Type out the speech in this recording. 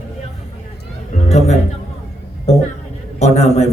ทำไง โอ้เอาน้ำให้